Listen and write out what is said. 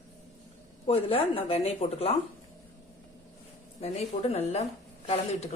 இப்போ இதில் நான் வெண்ணெய் போட்டுக்கலாம். வெண்ணெய் போட்டு நல்லா கலந்து விட்டுக்கலாம்.